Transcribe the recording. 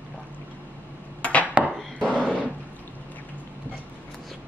(no speech)